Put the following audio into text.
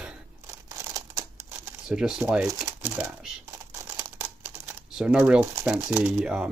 So just like that. So no real fancy